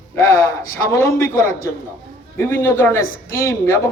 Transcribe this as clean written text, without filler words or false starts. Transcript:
স্বাবলম্বী করার জন্য বিভিন্ন ধরনের স্কিম এবং।